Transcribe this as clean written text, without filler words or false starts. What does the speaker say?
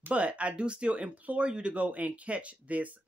But I do still implore you to go and catch this